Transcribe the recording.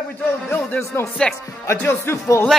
We don't know there's no sex. I just do for.